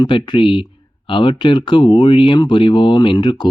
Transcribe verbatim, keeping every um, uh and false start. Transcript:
பின்பற்றி அவற்றிற்கு ஊழியம் புரிவோம் என்று.